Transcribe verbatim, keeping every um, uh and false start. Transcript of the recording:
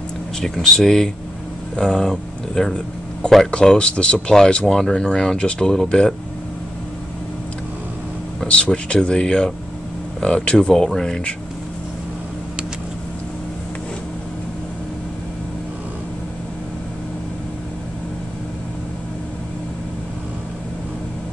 As you can see, uh, they're quite close. The supply is wandering around just a little bit. Let's switch to the uh, uh, two volt range.